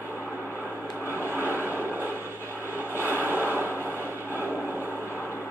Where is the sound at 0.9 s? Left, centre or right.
Right.